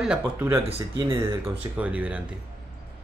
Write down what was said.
Es la postura que se tiene desde el Concejo Deliberante?